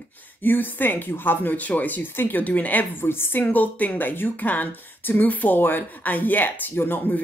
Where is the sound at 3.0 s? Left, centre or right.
Left.